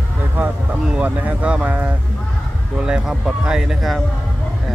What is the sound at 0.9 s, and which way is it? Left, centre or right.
Speech, right.